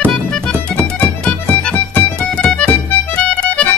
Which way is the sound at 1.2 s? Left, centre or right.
Centre.